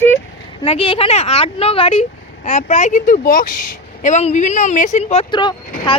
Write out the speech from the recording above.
নাকি এখানে 8-9 গাড়ি প্রায় কিন্তু বক্স এবং বিভিন্ন মেশিনপত্র।